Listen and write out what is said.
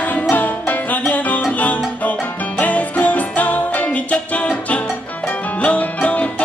Manuel, Javier Orlando, les gusta mi cha-cha-cha. Lo toca.